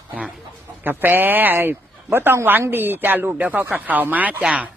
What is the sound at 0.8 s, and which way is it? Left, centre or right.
Speech, right.